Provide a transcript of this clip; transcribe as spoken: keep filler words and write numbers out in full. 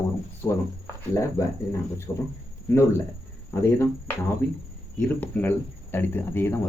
வரும். ஸோ அதான் ல வ இது ஞாபகம் வச்சுக்கோங்க. இன்னொரு ல அதே தான், நாவின் இரு பக்கங்கள் தடித்து அதே தான் வரும்.